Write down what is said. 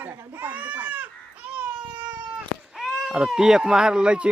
आता ती एक माहेर लयची.